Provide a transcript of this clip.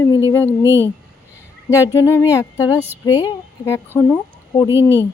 Mealybug নেই, যার জন্য আমি একতারা স্প্রে এখনও করিনি।